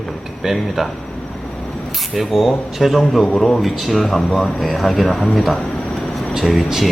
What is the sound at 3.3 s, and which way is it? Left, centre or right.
Speech, centre.